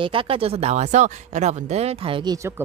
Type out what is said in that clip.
깎아져서 나와서 여러분들 다육이 조금.